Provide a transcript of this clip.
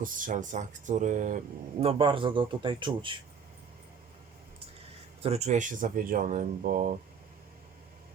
Strzelca, który no bardzo go tutaj czuć, który czuje się zawiedzionym, bo